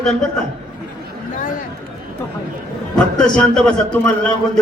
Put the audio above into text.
बरं का? फक्त शांत बसा, तुम्हाला लागून.